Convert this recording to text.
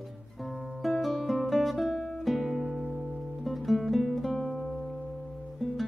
(no speech)